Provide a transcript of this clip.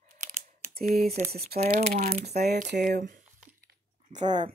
These, this is player one, player two, for